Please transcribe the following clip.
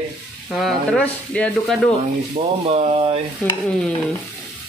Nah, terus diaduk-aduk. Manggis Bombay.